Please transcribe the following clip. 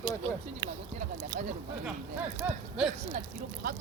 멈추지 말고 뛰라가 내가 대로 말했는데 혹시나 뒤로 봐도.